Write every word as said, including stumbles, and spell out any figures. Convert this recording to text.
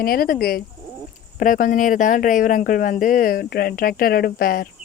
நேரத்துக்கு. அப்புறம் கொஞ்ச நேரத்தால் டிரைவர் அங்கிள் வந்து டிராக்டர் எடுப்பார்.